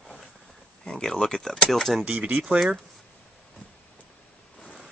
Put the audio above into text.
And get a look at the built-in DVD player.